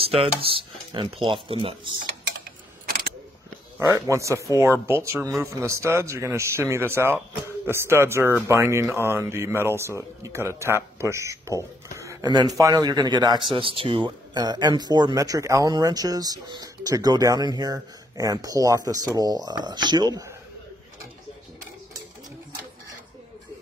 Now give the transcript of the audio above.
Studs and pull off the nuts. All right, once the four bolts are removed from the studs, you're going to shimmy this out. The studs are binding on the metal, so you got to tap, push, pull. And then finally, you're going to get access to M4 metric Allen wrenches to go down in here and pull off this little shield.